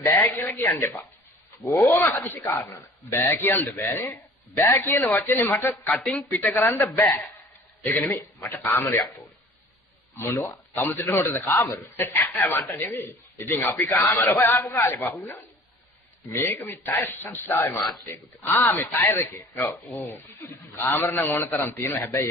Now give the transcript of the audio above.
බෑ කියලා කියන්න එපා. බොහොම හදිසි කාරණා. බෑ කියන්න බෑනේ. බෑ කියන වචනේ මට කටින් පිට කරන්න බෑ. ඒක නෙමෙයි, මට කාමරයක් ඕනේ. මොනවා? තමුසෙට මොකටද කාමර? මට නෙමෙයි. ඉතින් අපි කාමර හොයාපු කාලේ පහු වුණානේ. මේක මේ ටයර් සංස්ථාවේ මහත්තයෙකුට. ආ මේ ටයර් එකේ. ඔව්. ඔව්. කාමර නම් ඕන තරම් තියෙනවා. හැබැයි.